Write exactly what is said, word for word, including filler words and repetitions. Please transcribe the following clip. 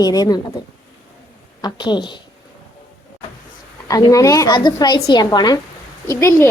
ചെയ്തതെന്നുള്ളത്. Okay, അങ്ങനെ അത് fry ചെയ്യാൻ പോണേ. ഇതില്ലേ.